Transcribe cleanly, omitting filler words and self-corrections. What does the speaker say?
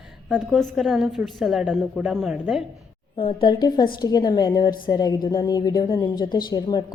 ಅದಕ್ಕೋಸ್ಕರ ನಾನು ಫ್ರೂಟ್ ಸಲಾಡನ್ನು ಕೂಡ ಮಾಡಿದೆ. 31ಗೆ ನಮ್ಮ ಆ್ಯನಿವರ್ಸರಿ ಆಗಿದ್ದು. ನಾನು ಈ ವಿಡಿಯೋನ ನಿಮ್ಮ ಜೊತೆ ಶೇರ್ ಮಾಡ್ಕೊ.